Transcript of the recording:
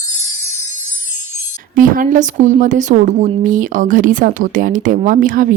विहानला स्कूलमध्ये सोडवून मी घरी जात होते आणि तेव्हा मी हा.